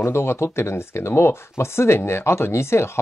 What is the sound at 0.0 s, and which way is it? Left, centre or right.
Speech, left.